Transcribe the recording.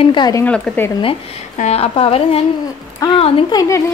കാര്യങ്ങളൊക്കെ തരുന്നത്. അപ്പോൾ അവരെ ഞാൻ നിങ്ങൾക്ക് അതിന്റെ ഇടയിൽ.